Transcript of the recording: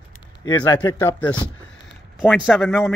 Is I picked up this 0.7 millimeter.